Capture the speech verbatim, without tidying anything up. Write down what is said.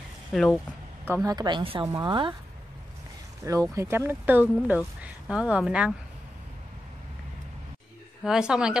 Luộc, còn thôi các bạn xào mỡ, luộc thì chấm nước tương cũng được. Đó, rồi mình ăn. Rồi xong rồi.